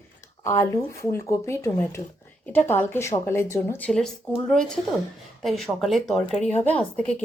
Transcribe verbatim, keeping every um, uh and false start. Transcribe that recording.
আলু, ফুলকপি, টমেটো। এটা কালকে সকালের জন্য, ছেলের স্কুল রয়েছে তো, তাই সকালের তরকারি হবে। আজ থেকে।